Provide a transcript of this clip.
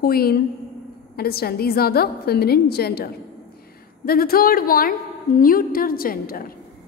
Queen. Understand? These are the feminine gender. Then the third one, neuter gender.